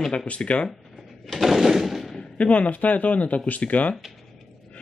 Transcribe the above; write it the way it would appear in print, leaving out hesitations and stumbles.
Με τα ακουστικά. Λοιπόν, αυτά εδώ είναι τα ακουστικά.